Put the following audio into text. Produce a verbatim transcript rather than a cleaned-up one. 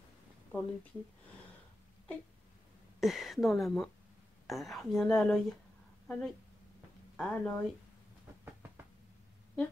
Dans les pieds. Aïe. Dans la main. Alors, viens là, Aloy. Aloy. Aloy. Viens.